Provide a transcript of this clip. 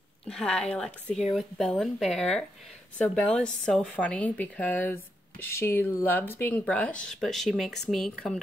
Hi, Alexa here with Belle and Bear. So Belle is so funny because she loves being brushed, but she makes me come